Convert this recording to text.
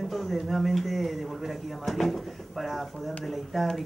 De nuevamente de volver aquí a Madrid para poder deleitar y